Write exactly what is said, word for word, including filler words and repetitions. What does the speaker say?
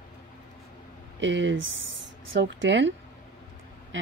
is soaked in.